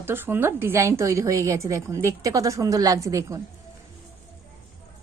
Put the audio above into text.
কত সুন্দর ডিজাইন তৈরি হয়ে গেছে দেখুন, দেখতে কত সুন্দর লাগছে দেখুন।